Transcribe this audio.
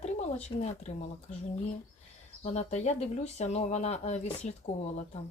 Отримала чи не отримала? Кажу, ні. Вона, та я дивлюся, ну вона відслідковувала там.